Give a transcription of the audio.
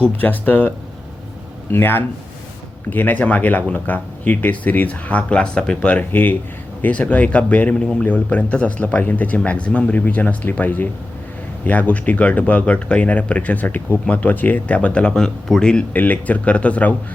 खूप जास्त ज्ञान घेण्याच्या मागे लागू नका. ही टेस्ट सिरीज, हा क्लासचा पेपर, हे सगळं एका बेअर मिनिमम लेवलपर्यंतच असलं पाहिजे आणि त्याची मॅक्झिमम रिव्हिजन असली पाहिजे. ह्या गोष्टी गट ब, गट क येणाऱ्या परीक्षांसाठी खूप महत्त्वाची आहे. त्याबद्दल आपण पुढील लेक्चर करतच राहू.